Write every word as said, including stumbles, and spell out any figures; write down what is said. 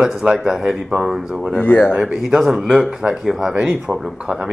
I just like that heavy bones or whatever, you Yeah. know. But he doesn't look like he'll have any problem cut. I mean.